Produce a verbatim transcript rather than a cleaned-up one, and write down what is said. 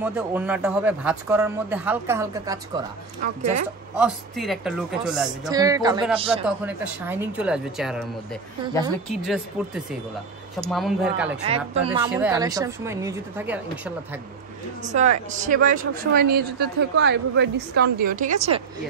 মধ্যে ওড়নাটা হবে ভাঁজ করার মধ্যে হালকা হালকা কাজ করা, জাস্ট অস্থির একটা লুকে চলে আসবে। যখন পরবেন আপনারা তখন একটা শাইনিং চলে আসবে চেহারার মধ্যে, যে আসলে কি ড্রেস পরতেছে। এগুলা সব মামুন ভাইয়ের কালেকশন। আপনাদের সেবায় আমি সব সময় নিয়োজিত থাকি আর ইনশাআল্লাহ থাকবো। সো সেবায় সব সময় নিয়োজিত থেকো আর এভাবে ডিসকাউন্ট দিও, ঠিক আছে?